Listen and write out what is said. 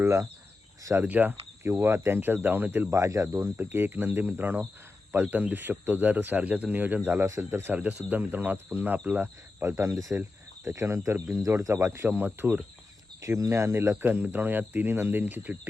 सर्जा किंवा त्यांच्याच दावणीतील बाजा दोनपैकी एक नंदी मित्रांनो पलताना दिसू शकतो. जर सर्जाचं नियोजन झालं असेल तर सर्जासुद्धा मित्रांनो आज पुन्हा आपल्याला पलताना दिसेल. त्याच्यानंतर बिंजोडचा बादशाह मथुर, चिमण्या आणि लखन मित्रांनो या तिन्ही नंदींची चिठ्ठी.